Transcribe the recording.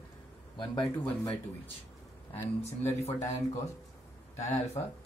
1 by 2, 1 by 2 each. And similarly for tan and cos, tan alpha.